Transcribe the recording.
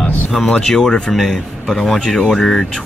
I'm gonna let you order for me, but I want you to order